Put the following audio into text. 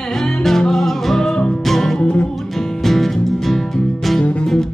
End of our road. Yeah.